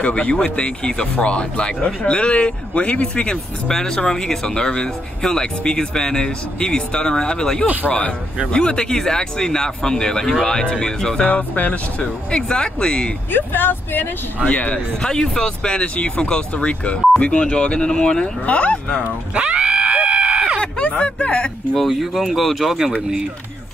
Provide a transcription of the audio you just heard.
But you would think he's a fraud. Like, literally, when he be speaking Spanish around me, he gets so nervous. He don't like speaking Spanish. He be stuttering. I be like, you a fraud. You would think he's actually not from there. Like, he lied to me this whole time. He fell Spanish too. Exactly. You fell Spanish? Yes. How you fell Spanish and you from Costa Rica? We going jogging in the morning? Huh? No. Ah! Who said that? Well, you gonna go jogging with me.